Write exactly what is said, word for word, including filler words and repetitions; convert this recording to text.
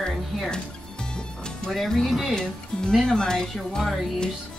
In here. Whatever you do, minimize your water use.